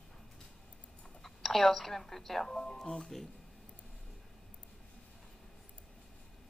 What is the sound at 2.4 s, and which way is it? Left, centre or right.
Speech, left.